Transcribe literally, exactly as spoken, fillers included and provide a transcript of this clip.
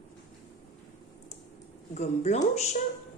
Gomme blanche.